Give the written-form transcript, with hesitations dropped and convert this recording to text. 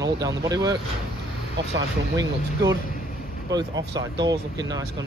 Look down the bodywork. Offside front wing looks good. Both offside doors look in nice condition.